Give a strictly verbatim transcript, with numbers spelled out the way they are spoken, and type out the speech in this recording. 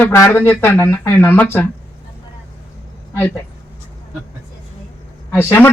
ప్రార్థన చేస్తాడు అన్న అని నమ్మచ్చా? అయిపోయి ఆ చెమట.